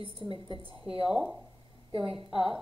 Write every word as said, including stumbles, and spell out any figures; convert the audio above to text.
To make the tail going up.